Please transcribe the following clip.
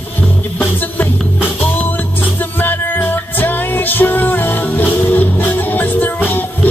You better me. Oh, it's just a matter of time. Sure, mystery.